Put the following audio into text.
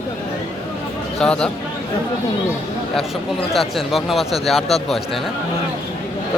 চাওয়া দাম 115 চাচ্ছেন, বকনা বাচ্চা যে 8 দাঁত বয়স, তাই না?